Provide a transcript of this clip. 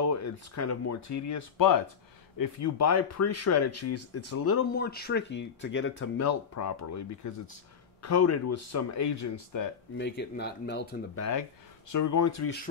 It's kind of more tedious, but if you buy pre-shredded cheese, it's a little more tricky to get it to melt properly because it's coated with some agents that make it not melt in the bag. So we're going to be